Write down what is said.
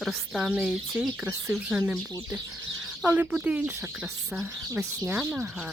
Розтане, і цієї краси вже не буде. Але буде інша краса, весняна, гарна.